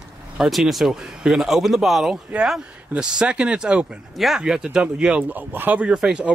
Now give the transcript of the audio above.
All right, Tina, so you're going to open the bottle. Yeah. And the second it's open, you have to dump it. You got to hover your face over.